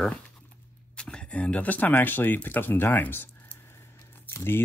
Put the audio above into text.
And this time I actually picked up some dimes. These